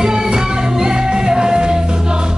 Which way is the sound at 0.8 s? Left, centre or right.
Centre.